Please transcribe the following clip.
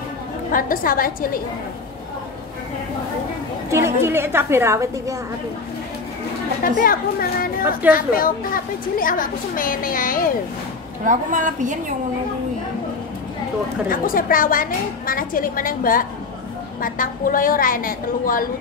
Pantes awake cilik. Cilik-cilik cabe rawit iki, aduh. Tapi aku mangane ape Pedes lho. Oke, ape cilik awakku semene ae. Lah aku malah biyen yo ngono kuwi. Tuweger. Aku seprawane malah cilik meneh, Mbak. 40 ya ora enek, 38.